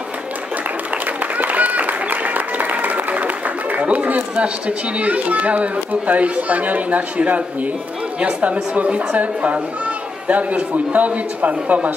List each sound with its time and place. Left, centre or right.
1.0 s applause: right
8.2 s speech: right